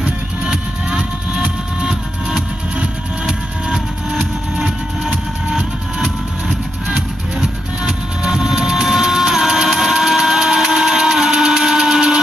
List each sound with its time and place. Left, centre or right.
0.5 s vehicle: centre
1.9 s music: centre
3.6 s music: centre
7.3 s music: centre
9.7 s a sound: centre